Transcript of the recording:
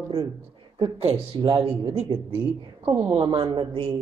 Brutta, che si la vive, di che di, come me la manna di?